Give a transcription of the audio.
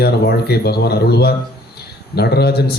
வாழ்க்கை பகவான் அருள்வார். நடராஜன்.